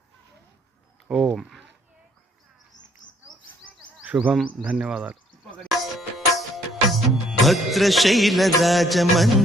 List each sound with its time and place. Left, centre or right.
1.0 s speech: centre
1.4 s speech: centre
4.0 s a man's voice: centre
5.5 s music: centre